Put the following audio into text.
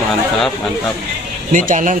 Mantap, mantap. Ini canang.